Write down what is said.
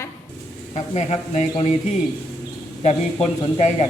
ครับแม่ครับในกรณีที่ จะมีคนสนใจอยาก